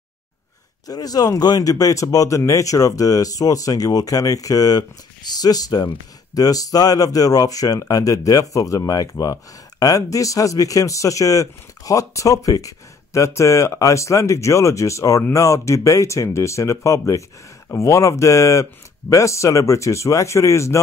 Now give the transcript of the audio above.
There is an ongoing debate about the nature of the Svartsengi volcanic system, the style of the eruption, and the depth of the magma. And this has become such a hot topic that Icelandic geologists are now debating this in the public. One of the best celebrities who actually is